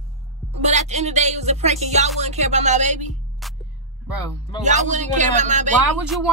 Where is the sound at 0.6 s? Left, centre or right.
Centre.